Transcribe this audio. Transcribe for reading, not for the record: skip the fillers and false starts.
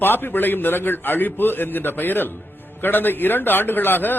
பாப்பி விளையும் நிலங்கள் அழிப்பு என்கின்ற பெயரில் கடந்த 2 ஆண்டுகளாக